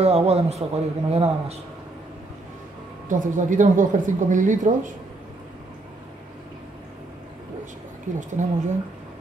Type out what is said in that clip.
Agua de nuestro acuario, que no haya nada más. Entonces, de aquí tenemos que coger 5 mililitros. Pues aquí los tenemos ya.